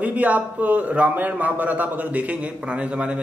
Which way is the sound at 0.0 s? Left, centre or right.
Right.